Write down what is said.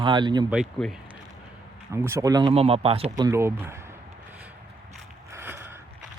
Mahalin yung bike ko eh. Ang gusto ko lang naman mapasok tong loob.